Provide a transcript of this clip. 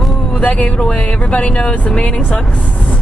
Ooh, that gave it away. Everybody knows the Manning sucks.